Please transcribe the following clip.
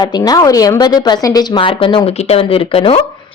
பார்த்தீங்கன்னா ஒரு 80% மார்க் வந்து உங்ககிட்ட வந்து இருக்கணும்.